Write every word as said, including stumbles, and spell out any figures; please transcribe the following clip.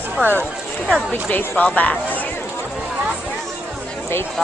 Float. Look at those big baseball bats. Baseball.